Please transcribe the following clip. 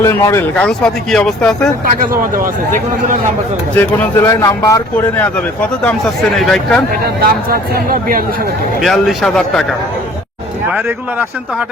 Model, কাগজপাতি কি অবস্থা আছে? টাকা জমা দেওয়া আছে, যে কোনো জেলার নাম্বার করে। যে কোনো জেলায় নাম্বার করে নেওয়া যাবে। কত দাম চাচ্ছেন এই বাইকটার? এটার দাম চাচ্ছি আমরা 42,000 টাকা। 42,000 টাকা। ভাই, রেগুলার আসেন তো হাটে?